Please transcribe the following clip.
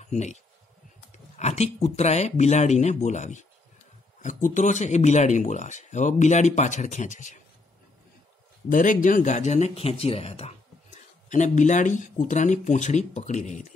નહીં. આથી કૂતરાએ બિલાડીને બોલાવી. આ કૂતરો છે એ બિલાડીને બોલાવે છે. હવે બિલાડી પાછળ ખેંચે છે. દરેક જણ ગાજરને ખેંચી રહ્યા હતા અને બિલાડી કૂતરાની પૂંછડી પકડી રહી હતી.